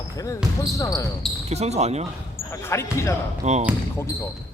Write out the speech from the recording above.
걔는 선수잖아요. 걔 선수 아니야? 아, 가리키잖아. 어. 거기서.